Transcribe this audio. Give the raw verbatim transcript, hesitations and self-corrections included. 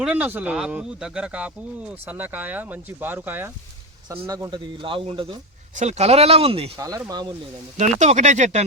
చూడండి అసలు. కాపు దగ్గర కాపు, సన్నకాయ, మంచి బారుకాయ, సన్నగా ఉంటది, లావు ఉండదు. అసలు కలర్ ఎలా ఉంది? కలర్ మామూలు లేదండి. ఇదంతా ఒకటే చెట్టు.